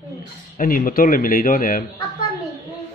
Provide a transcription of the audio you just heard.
Ani motor lem i lei dawn em?